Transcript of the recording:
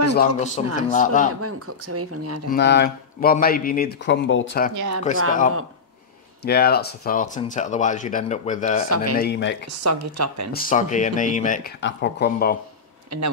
As long or something like that. It won't cook so evenly, I don't think. No. Well, maybe you need the crumble to crisp it up. Yeah, that's a thought, isn't it? Otherwise you'd end up with an anemic... Soggy topping. A soggy, anemic apple crumble. And no